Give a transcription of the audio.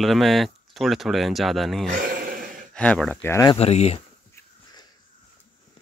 में थोड़े थोड़े हैं, ज़्यादा नहीं है। है बड़ा प्यारा है पर ये।